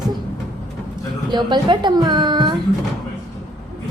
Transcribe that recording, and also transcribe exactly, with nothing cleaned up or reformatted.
లోపల పెట్టమ్మా.